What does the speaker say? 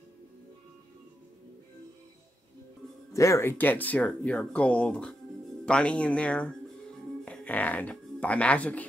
There it gets your gold bunny in there, and by magic,